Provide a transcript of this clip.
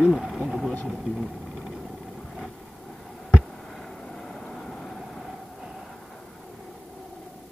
Он такой.